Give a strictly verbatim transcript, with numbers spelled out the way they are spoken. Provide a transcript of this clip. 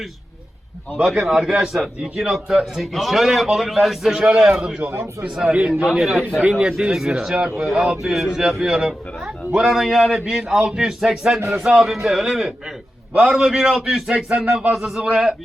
Bakın arkadaşlar iki nokta sekiz şöyle yapalım, ben size şöyle yardımcı olayım. Bir saniye. bin yedi yüz lira. Çarpı altı yüz yapıyorum. Buranın yani bin altı yüz seksen lirası abimde, öyle mi? Evet. Var mı bin altı yüz seksenden fazlası buraya?